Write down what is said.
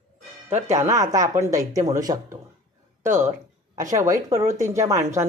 तर त्यांना आता आपण दैत्य म्हणू शकतो. तर अशा वाईट प्रवृत्तींच्या माणसांना.